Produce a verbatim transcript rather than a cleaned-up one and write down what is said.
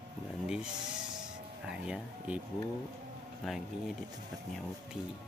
Bandis, ayah, ibu lagi di tempatnya Uti.